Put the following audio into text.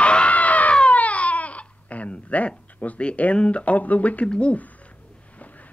And that was the end of the wicked wolf.